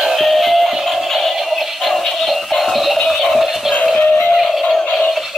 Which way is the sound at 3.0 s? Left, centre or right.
Centre.